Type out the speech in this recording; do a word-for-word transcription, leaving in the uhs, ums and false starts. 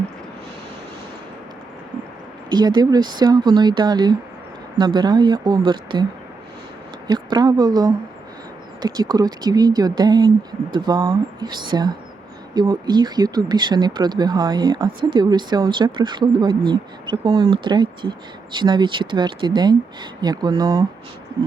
І я дивлюся, воно й далі набирає оберти. Як правило, такі короткі відео день, два і все. І їх YouTube більше не продвигає. А це, дивлюся, вже пройшло два дні. Вже, по-моєму, третій чи навіть четвертий день, як воно.